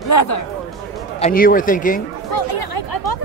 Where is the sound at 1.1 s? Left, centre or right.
Centre.